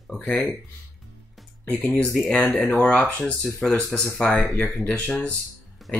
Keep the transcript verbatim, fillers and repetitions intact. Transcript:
Okay. You can use the and and or options to further specify your conditions, and